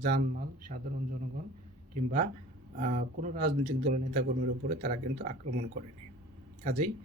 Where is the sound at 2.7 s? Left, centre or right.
Right.